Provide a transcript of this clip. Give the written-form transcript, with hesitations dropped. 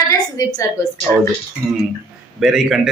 ಅದೇ ಸುದೀಪ್ ಸರ್ಗೋಸ್ಕರ. ಹೌದು. ಬೇರೆ ಈ ಕಂಟೆಸ್ಟ್.